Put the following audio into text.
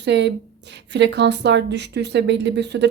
Frekanslar düştüyse belli bir süredir.